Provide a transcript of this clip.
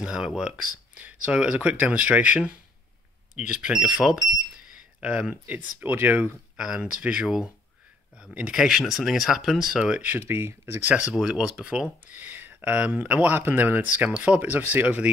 And how it works. So as a quick demonstration, you just print your fob. It's audio and visual indication that something has happened, so it should be as accessible as it was before. And what happened then when I scan my fob is obviously over the